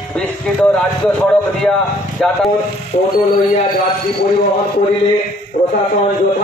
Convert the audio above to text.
বিস্তৃত রাজ্য সড়ক দিয়া যাতায়াত টোটো লইয়া যাত্রী পরিবহন করিলে প্রশাসন যথা।